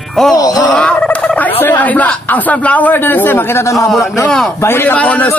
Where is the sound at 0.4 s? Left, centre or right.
Left.